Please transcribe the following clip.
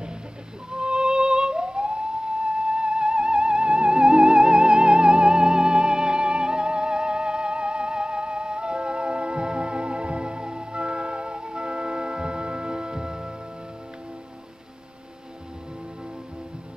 (no speech)